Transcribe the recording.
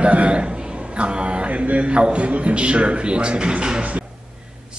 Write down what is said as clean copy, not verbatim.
Help ensure creativity.